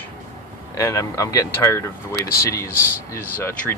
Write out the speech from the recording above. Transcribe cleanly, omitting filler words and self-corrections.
And I'm getting tired of the way the city is treating.